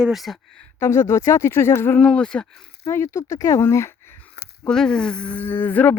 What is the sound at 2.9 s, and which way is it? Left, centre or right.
Speech, left.